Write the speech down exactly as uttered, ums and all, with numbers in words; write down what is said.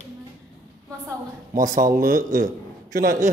Masallı. Masallı I. Günay, I.